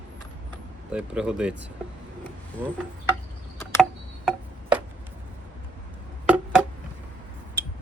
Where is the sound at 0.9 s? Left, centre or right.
Centre.